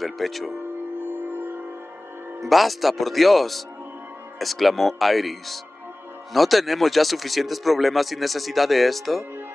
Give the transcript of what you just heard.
Del pecho. ¡Basta, por Dios!, exclamó Iris. ¿No tenemos ya suficientes problemas sin necesidad de esto?